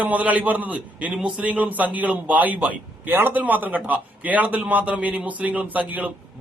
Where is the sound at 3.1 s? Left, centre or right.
Right.